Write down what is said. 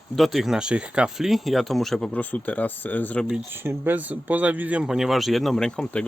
Do tych naszych kafli. Ja to muszę po prostu teraz zrobić poza wizją, ponieważ jedną ręką tego